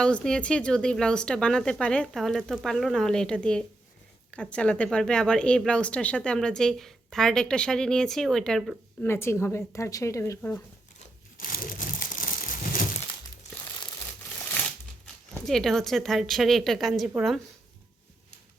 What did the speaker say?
Blouse নিয়েছি, যদি ব্লাউজটা বানাতে পারে তাহলে তো পারলো, না হলে এটা দিয়ে কাজ চালাতে পারবে। আবার এই ব্লাউজটার সাথে আমরা যেই থার্ড একটা শাড়ি নিয়েছি ওইটার ম্যাচিং হবে। থার্ড শাড়িটা বের করো। যে এটা হচ্ছে থার্ড শাড়ি, একটা কাঞ্চিপুরম।